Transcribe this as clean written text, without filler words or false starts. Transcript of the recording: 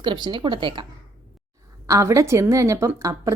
ഡിസ്ക്രിപ്ഷനിൽ കൊടുത്തേക്കാം. അവിടെ ചെന്ന് കഴിഞ്ഞപ്പം.